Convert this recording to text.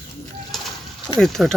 এই তো।